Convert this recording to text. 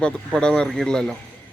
പടം ഇറങ്ങിയിട്ടില്ലല്ലോ.